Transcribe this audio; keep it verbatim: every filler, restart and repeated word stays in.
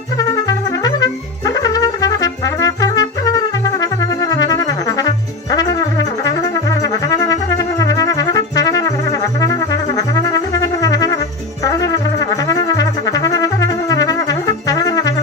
(no speech)